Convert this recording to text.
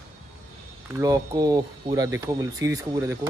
Vlog को पूरा देखो, मतलब सीरीज़ को पूरा देखो।